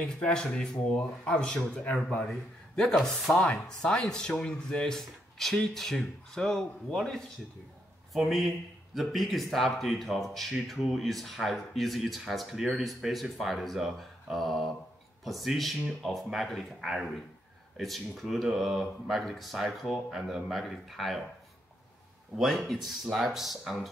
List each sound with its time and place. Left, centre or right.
0.2 s speech: centre
2.8 s speech: centre
22.3 s speech: centre